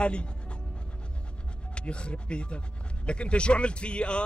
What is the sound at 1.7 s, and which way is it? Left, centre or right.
Speech, left.